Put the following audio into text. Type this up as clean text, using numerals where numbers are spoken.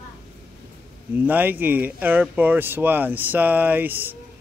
Nike Air Force 1 size.